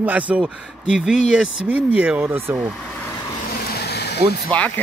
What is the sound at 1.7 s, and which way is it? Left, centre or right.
Speech, right.